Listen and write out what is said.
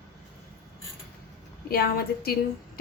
यामध्ये 3.